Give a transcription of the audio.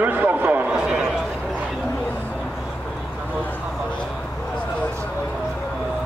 Gustafsson.